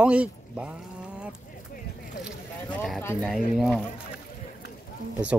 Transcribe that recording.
องอีก บาด ธรรมดาที่ไหนพี่น้อง ผส